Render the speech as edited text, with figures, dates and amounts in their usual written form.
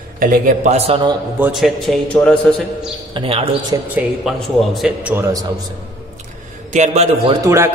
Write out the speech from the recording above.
એટલે કે પાસાનો ઊભો છેદ છે એ ચોરસ હશે અને આડો છેદ છે એ પણ શું આવશે? ચોરસ આવશે. ત્યારબાદ વર્તુળાકાર.